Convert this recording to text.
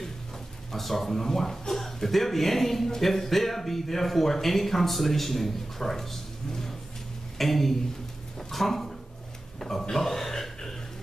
I start from number 1. If there be therefore any consolation in Christ, any comfort of love,